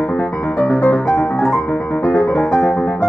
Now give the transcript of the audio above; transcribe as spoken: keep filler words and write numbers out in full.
(no speech)